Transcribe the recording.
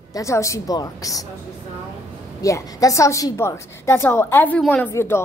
That's how she barks. That's how she sounds? Yeah, that's how she barks. That's how every one of your dogs.